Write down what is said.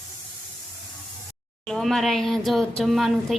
અમારે અહીંયા જો જમવાનું થઈ.